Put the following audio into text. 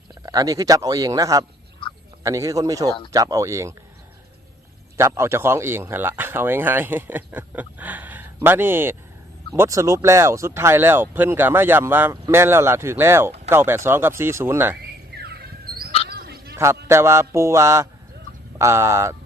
อันนี้คือจับเอาเองนะครับ อันนี้คือคนมีโชคจับเอาเอง จับเอาเจ้าของเองนั่นละ เอาง่ายๆ มานี่บทสรุปแล้วสุดท้ายแล้ว เพิ่นก็มาย้ำว่าแม่นแล้วล่ะถูกแล้ว982กับ40น่ะ ครับ แต่ว่าปูว่า